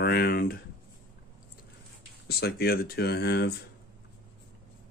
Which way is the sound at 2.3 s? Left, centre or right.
Left.